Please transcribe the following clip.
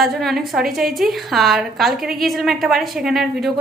তার জন্য অনেক সরি চাইছি। আর কালকে গিয়েছিলাম একটা বাড়ি, সেখানে আর ভিডিও।